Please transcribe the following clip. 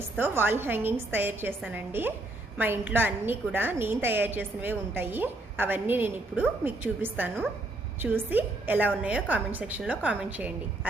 తో wall hangings తయారు చేశానండి. మా ఇంట్లో అన్నీ కూడా నేను తయారు చేసినవే ఉంటాయి. అవన్నీ నేను ఇప్పుడు మీకు చూపిస్తాను. చూసి ఎలా ఉన్నాయో కామెంట్ సెక్షన్లో కామెంట్ చేయండి.